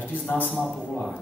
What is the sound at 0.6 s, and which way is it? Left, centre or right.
Speech, left.